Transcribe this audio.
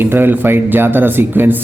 Interval fight, Jatara sequence.